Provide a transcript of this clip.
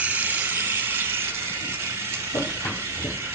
(no speech)